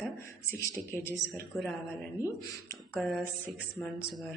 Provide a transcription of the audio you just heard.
60 kgs వరకు రావాలని ఒక 6 మంత్స్ వరకు.